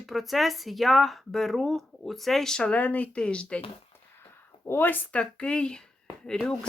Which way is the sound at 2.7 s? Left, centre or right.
Left.